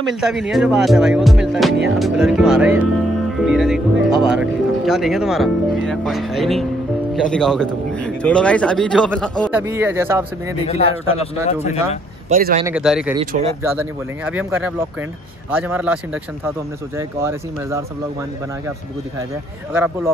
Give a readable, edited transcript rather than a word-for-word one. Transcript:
मिलता भी नहीं है जो बात है भाई, वो तो मिलता भी नहीं है। अभी ब्लर क्यों आ रहा है? मेरा देखोगे? अब आ रहा ठीक है। क्या देखें तुम्हारा? मेरा है ही नहीं, क्या दिखाओगे तुम? छोड़ो गाइस, अभी जो अपना अभी जैसा आप सभी ने देख लिया होटल अपना जो भी था, पर इस भाई ने गद्दारी करी, छोड़ो अब ज़्यादा नहीं बोलेंगे। अभी हम कर रहे हैं ब्लॉग का एंड। आज हमारा लास्ट इंडक्शन था, तो हमने सोचा एक और ऐसी मज़ेदार सा ब्लॉग बना के आप सभी को दिखाया जाए। अगर आपको।